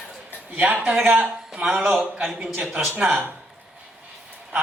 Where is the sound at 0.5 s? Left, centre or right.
Right.